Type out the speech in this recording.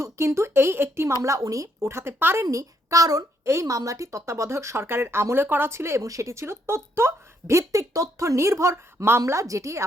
কিন্তু এই একটি মামলা উনি ওঠাতে পারেননি, কারণ এই মামলাটি তত্ত্বাবধায়ক সরকারের আমলে করা ছিল এবং সেটি ছিল তথ্য ভিত্তিক, তথ্য নির্ভর মামলা, যেটি